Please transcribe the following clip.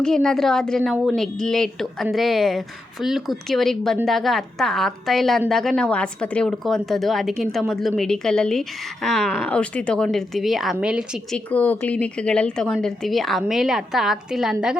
ಏನಾದರೂ ಆದರೆ ನಾವು ನೆಗ್ಲೆಕ್ಟು ಅಂದರೆ ಫುಲ್ ಕುತ್ಗೆವರೆಗೆ ಬಂದಾಗ ಅರ್ಥ ಆಗ್ತಾಯಿಲ್ಲ ಅಂದಾಗ ನಾವು ಆಸ್ಪತ್ರೆ ಹುಡ್ಕುವಂಥದ್ದು. ಅದಕ್ಕಿಂತ ಮೊದಲು ಮೆಡಿಕಲಲ್ಲಿ ಔಷಧಿ ತೊಗೊಂಡಿರ್ತೀವಿ, ಆಮೇಲೆ ಚಿಕ್ಕ ಚಿಕ್ಕ ಕ್ಲಿನಿಕ್ಗಳಲ್ಲಿ ತೊಗೊಂಡಿರ್ತೀವಿ. ಆಮೇಲೆ ಅರ್ಥ ಆಗ್ತಿಲ್ಲ ಅಂದಾಗ.